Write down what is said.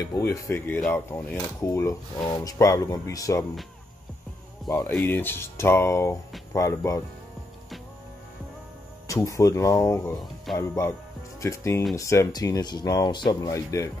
But we'll figure it out on the intercooler. It's probably gonna be something about 8 inches tall, probably about 2 foot long, or probably about 15 to 17 inches long, something like that.